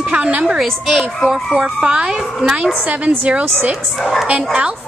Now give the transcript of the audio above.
Pound number is A4459706, and Alfie.